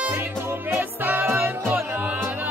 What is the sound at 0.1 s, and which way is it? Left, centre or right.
Music, right.